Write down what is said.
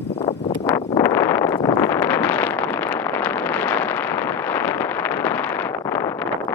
(no speech)